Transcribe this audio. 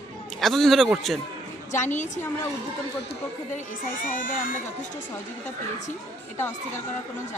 এতদিন ধরে করছেন? জানিয়েছি আমরা ঊর্ধ্বতন কর্তৃপক্ষদের, এসআই সাহেবের আমরা যথেষ্ট সহযোগিতা পেয়েছি, এটা অস্বীকার করার কোনো।